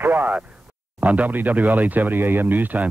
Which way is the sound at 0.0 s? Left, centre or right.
Right.